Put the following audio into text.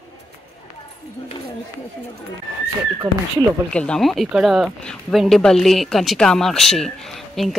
So ఇక్కడ నుంచి లోపలికి వెళ్దాము. ఇక్కడ వెండి బల్లి, కంచి కామాక్షి, ఇంకా.